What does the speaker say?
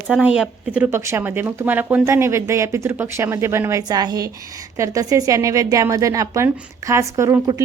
नाही या पितृपक्षामध्ये. मग तुम्हाला कोणता नैवेद्य या पितृपक्षामध्ये बनवायचा आहे? तर तसेच या नैवेद्यामधून आपण खास करून कुठले